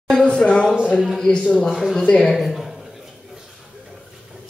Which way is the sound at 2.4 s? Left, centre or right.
Centre.